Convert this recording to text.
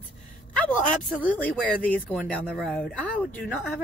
I will absolutely wear these going down the road. I do not have